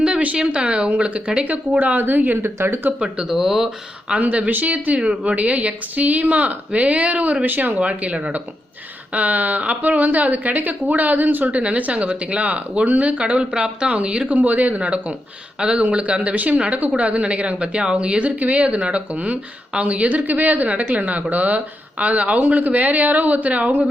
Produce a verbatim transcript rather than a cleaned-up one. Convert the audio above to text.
விஷயம் த உங்களுக்கு கிடைக்கக்கூடாது என்று தடுக்கப்பட்டதோ அந்த விஷயத்தினுடைய எக்ஸ்ட்ரீமாக வேறு ஒரு விஷயம் அவங்க வாழ்க்கையில் நடக்கும். அப்புறம் வந்து அது கிடைக்கக்கூடாதுன்னு சொல்லிட்டு நினச்சாங்க பார்த்தீங்களா? ஒன்று கடவுள் பிராப்தம் அவங்க இருக்கும்போதே அது நடக்கும். அதாவது உங்களுக்கு அந்த விஷயம் நடக்கக்கூடாதுன்னு நினைக்கிறாங்க பார்த்தியா, அவங்க எதிர்க்கவே அது நடக்கும். அவங்க எதிர்க்கவே அது நடக்கலைன்னா கூட அது அவங்களுக்கு வேற யாரோ ஒருத்தர் அவங்க.